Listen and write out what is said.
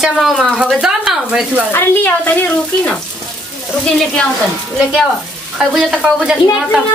चमाओ मा हो गए जा ना बैठुआ। अरे ले आओ तनी, रुकी ना, रुकी, लेके आओ तनी। लेके आओ। खै बुझे त कहू बुझे।